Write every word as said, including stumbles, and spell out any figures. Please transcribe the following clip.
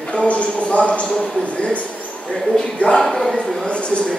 Então, os responsáveis que estão aqui presentes, é, obrigado pela confiança, vocês têm.